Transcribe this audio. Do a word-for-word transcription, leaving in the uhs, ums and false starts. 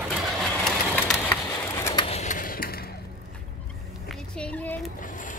You changing?